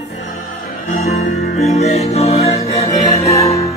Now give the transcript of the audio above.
Bendito el que viene.